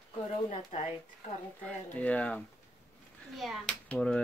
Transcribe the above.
Coronatijd, quarantaine. Ja. Ja. Voor.